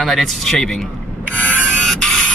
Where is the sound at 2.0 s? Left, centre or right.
Centre.